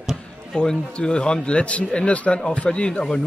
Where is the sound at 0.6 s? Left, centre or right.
Centre.